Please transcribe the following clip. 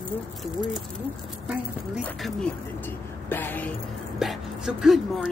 Sweet family community, baby. So good morning.